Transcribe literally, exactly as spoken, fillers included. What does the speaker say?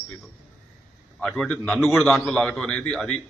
అటువంటి నన్ను కూడా దాంట్లో లాగటం అనేది అది.